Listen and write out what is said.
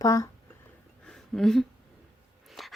응?